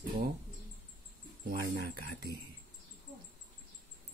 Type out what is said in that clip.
को वारणा कहते हैं।